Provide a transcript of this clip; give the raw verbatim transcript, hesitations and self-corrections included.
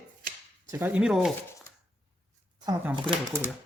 제가 임의로 삼각형 한번 그려볼 거고요.